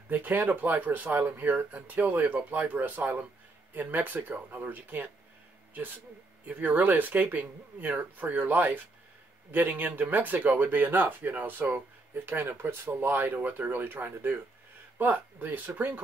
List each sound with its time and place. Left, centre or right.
0.1 s speech: right
6.4 s speech: right